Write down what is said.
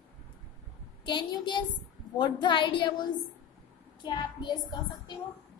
Can you guess what the idea was? क्या आप guess कर सकते हो?